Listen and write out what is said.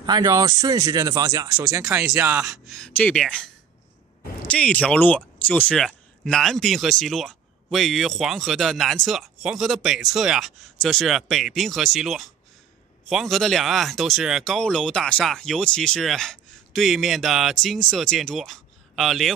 按照顺时针的方向，首先看一下这边，这条路就是南滨河西路，位于黄河的南侧；黄河的北侧呀，则是北滨河西路。黄河的两岸都是高楼大厦，尤其是对面的金色建筑，连。